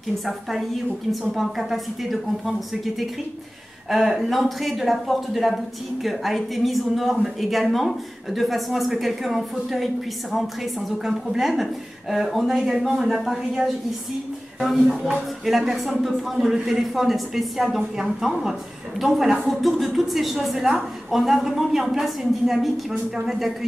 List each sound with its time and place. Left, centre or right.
0.2 s a woman's voice: centre
14.6 s a woman's voice: centre